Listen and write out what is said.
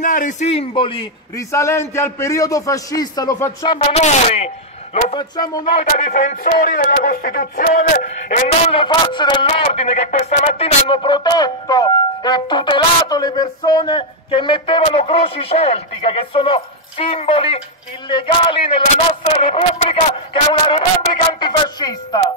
Simboli risalenti al periodo fascista lo facciamo noi da difensori della Costituzione e non le forze dell'ordine che questa mattina hanno protetto e tutelato le persone che mettevano croci celtiche, che sono simboli illegali nella nostra Repubblica, che è una Repubblica antifascista.